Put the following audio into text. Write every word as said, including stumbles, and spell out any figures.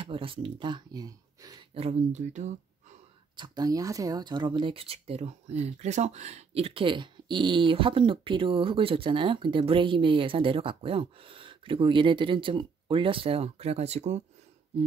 해버렸습니다. 예. 여러분들도 적당히 하세요. 여러분의 규칙대로. 예. 그래서 이렇게 이 화분 높이로 흙을 줬잖아요. 근데 물의 힘에 의해서 내려갔고요. 그리고 얘네들은 좀 올렸어요. 그래가지고.